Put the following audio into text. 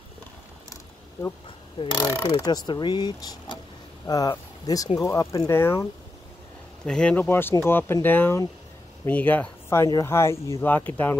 Oop, there you go. You can adjust the reach. This can go up and down. The handlebars can go up and down. When you got find your height, you lock it down.